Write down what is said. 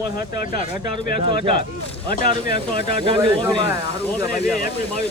17, 18, 18 રૂપિયા 118, 18 રૂપિયા 118, 18, 19, 19, 20, 21, 22.